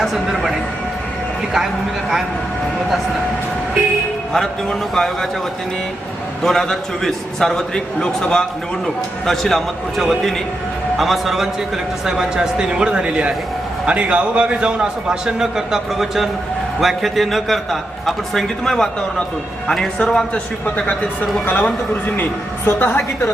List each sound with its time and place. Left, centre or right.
0.0 s a man's voice: centre
4.3 s a man's voice: centre
6.4 s a man's voice: centre
20.7 s a woman's voice: left